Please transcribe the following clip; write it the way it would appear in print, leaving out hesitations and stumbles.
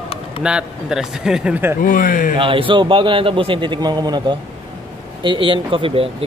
Not interested. Uy. Okay, so bago na tapusin, titikman ko muna to. Iyan, coffee ba yan?